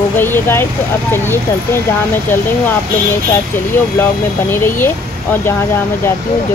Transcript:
हो गई है गाइस। तो अब चलिए चलते हैं जहाँ मैं चल रही हूँ, आप लोग मेरे साथ चलिए और ब्लॉग में बने रहिए। और जहाँ जहाँ मैं जाती हूँ।